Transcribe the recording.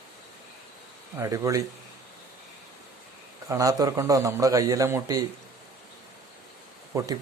അടിപൊളി. കാണാത്തവർക്കുണ്ടോ നമ്മുടെ കയ്യെല്ലാം മുട്ടി പൊട്ടി.